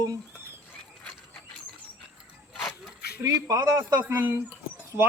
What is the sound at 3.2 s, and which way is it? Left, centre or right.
Speech, right.